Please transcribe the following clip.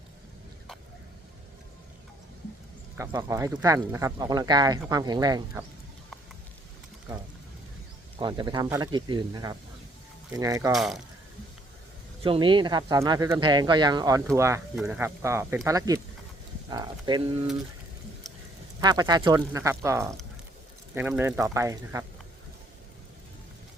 ก็ขอให้ทุกท่านนะครับ ออกกำลังกายเพื่อความแข็งแรงครับ ก็ ก่อนจะไปทำภารกิจอื่นนะครับ ยังไงก็ ช่วงนี้นะครับสาวน้อยเพชรบ้านแพงก็ยัง on tour อยู่นะครับ ก็เป็นภารกิจ เป็น ภาคประชาชนนะครับ ก็ ยังดำเนินต่อไปนะครับ